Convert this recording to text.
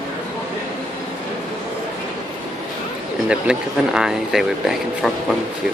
In the blink of an eye, they were back in Frogpond Field.